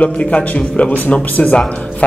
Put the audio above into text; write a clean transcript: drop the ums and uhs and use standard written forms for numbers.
Aplicativo para você não precisar.